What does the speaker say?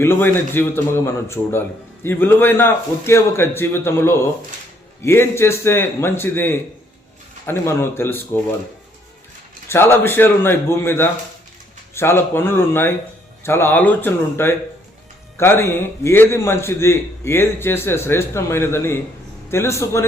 విలువైన జీవితముగా మనం చూడాలి. ఈ విలువైన ఒకే ఒక జీవితంలో ఏం చేస్తే మంచిది అని మనం తెలుసుకోవాలి. చాలా విషయాలు ఉన్నాయి భూమి మీద, చాలా పనులు ఉన్నాయి, చాలా ఆలోచనలు ఉంటాయి. కానీ ఏది మంచిది, ఏది చేస్తే శ్రేష్టమైనదని తెలుసుకొని.